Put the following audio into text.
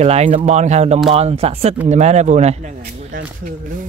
កន្លែងតំបន់ខាងតំបន់ស័ក្តិសិទ្ធិមែនទេពូណា? ហ្នឹងហើយ មួយដើមឈើនោះ។